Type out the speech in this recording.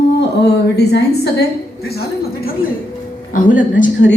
Design सगळे ते झाले ना, ते ठरले. अहो, लग्नाची खरेदी.